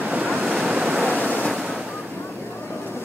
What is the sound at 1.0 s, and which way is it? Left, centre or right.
Waves, right.